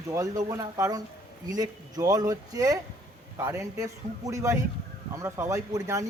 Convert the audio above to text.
জল দেবো না, কারণ জল হচ্ছে কারেন্টের সুপরিবাহী, আমরা সবাই জানি।